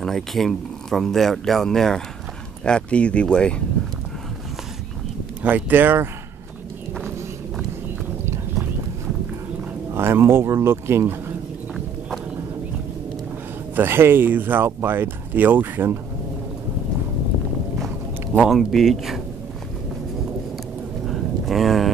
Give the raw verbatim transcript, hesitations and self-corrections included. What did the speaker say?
And I came from there down there. That's the easy way. Right there, I'm overlooking the haze out by the ocean, Long Beach, and